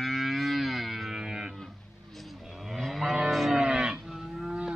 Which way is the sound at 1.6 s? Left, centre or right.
Centre.